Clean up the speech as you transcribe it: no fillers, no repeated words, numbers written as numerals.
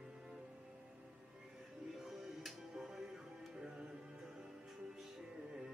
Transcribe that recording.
你会不会忽然的出现？